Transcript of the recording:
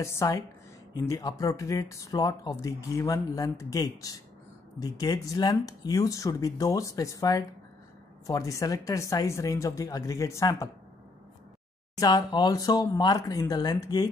Site in the appropriate slot of the given length gauge. The gauge length used should be those specified for the selected size range of the aggregate sample. These are also marked in the length gauge.